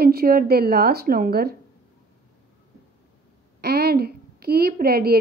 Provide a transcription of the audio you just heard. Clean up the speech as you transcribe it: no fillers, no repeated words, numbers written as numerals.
Ensure they last longer and keep radiating.